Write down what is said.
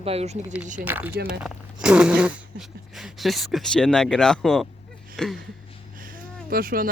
Chyba już nigdzie dzisiaj nie pójdziemy. Wszystko się nagrało. Poszło na.